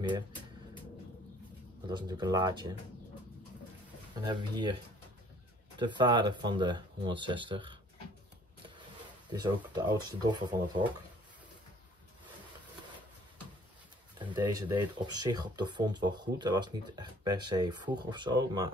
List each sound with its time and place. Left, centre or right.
1.9 s speech: centre
4.1 s speech: centre
5.8 s speech: centre
9.3 s speech: centre
14.1 s speech: centre